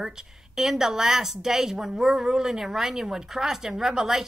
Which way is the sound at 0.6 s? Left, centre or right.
Centre.